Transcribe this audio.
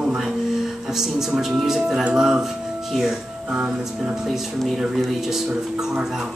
I've seen so much music that I love here. It's been a place for me to really just sort of carve out.